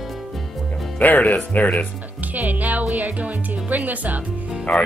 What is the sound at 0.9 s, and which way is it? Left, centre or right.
Speech, left.